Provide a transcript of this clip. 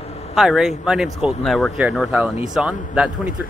Hi Ray, my name's Colton. I work here at North Island Nissan. That